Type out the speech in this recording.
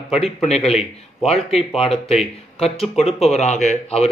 படிப்பினைகளை, வாழ்க்கை பாடத்தை கற்றுக் கொடுப்பவராக அவர்.